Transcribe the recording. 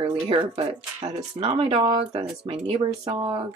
Earlier, but that is not my dog. That is my neighbor's dog.